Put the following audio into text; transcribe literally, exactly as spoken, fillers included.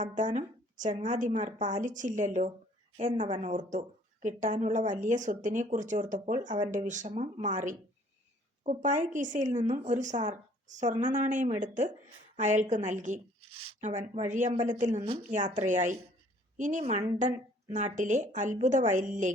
വാഗ്ദാനം ചങ്ങാതിമാർ പാലിച്ചില്ലല്ലോ എന്നവൻ ഓർത്തു. കിട്ടാനുള്ള വലിയ സ്വത്തിനെക്കുറിച്ചോർത്തപ്പോൾ അവന്റെ വിഷമം മാറി. കുപ്പായക്കീശയിൽ നിന്നും ഒരു സ്വർണ്ണനാണയമെടുത്ത് അയാൾക്ക് നൽകി. അവൻ വഴിയമ്പലത്തിൽ നിന്നും യാത്രയായി. ഇനി മണ്ടൻ നാട്ടിലെ അത്ഭുത വയലിലേക്ക്.